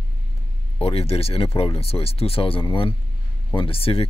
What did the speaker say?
or if there is any problem. So it's 2001 Honda Civic.